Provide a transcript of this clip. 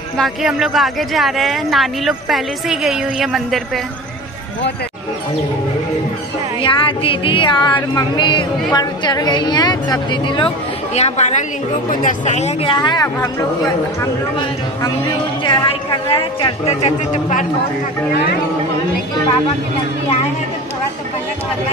बाकी हम लोग आगे जा रहे हैं, नानी लोग पहले से ही गई हुई है मंदिर पे। बहुत यहाँ दीदी और मम्मी ऊपर चढ़ गई हैं, सब दीदी लोग। यहाँ 12 लिंगों को दर्शाया गया है। अब हम भी चढ़ाई कर रहे हैं। चढ़ते चढ़ते तो पैर बहुत थक गया है, लेकिन बाबा के नगरी आए हैं तो थोड़ा तो मेहनत करना।